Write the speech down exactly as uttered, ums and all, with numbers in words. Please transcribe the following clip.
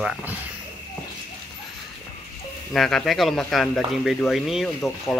Nah, katanya kalau makan daging B dua ini untuk